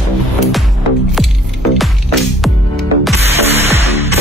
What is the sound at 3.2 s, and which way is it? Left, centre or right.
Music, centre.